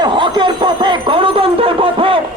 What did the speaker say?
হকের পথে, গণতন্ত্রের পথে।